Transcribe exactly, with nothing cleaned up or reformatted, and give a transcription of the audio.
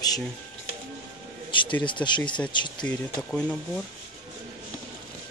Вообще четыреста шестьдесят четыре такой набор.